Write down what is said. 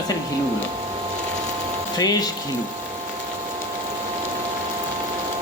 মাছের ঘিলুগুলো ফ্রেশ ঘিলু।